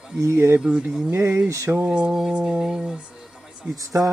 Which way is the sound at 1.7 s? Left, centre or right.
Right.